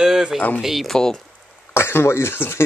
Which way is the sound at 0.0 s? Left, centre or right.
Centre.